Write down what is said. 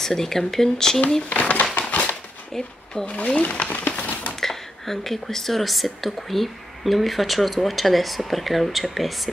Dei campioncini e poi anche questo rossetto qui. Non vi faccio lo swatch adesso perché la luce è pessima.